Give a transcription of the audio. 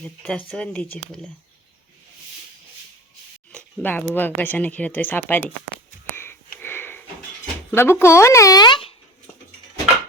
जास्वंदीची फुलं. बाबू बघा कशाने खेळतोय सापाने. बाबू कोण आहे?